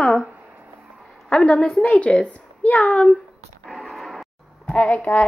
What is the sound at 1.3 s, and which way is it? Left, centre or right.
Speech, centre.